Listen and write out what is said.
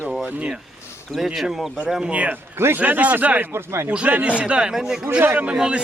Сьогодні. Ні. Кличемо, беремо. Ні. Вже не Кличте зараз своїх сідаємо. спортсменів. Уже не сідаємо. Ми не Вчора ми могли.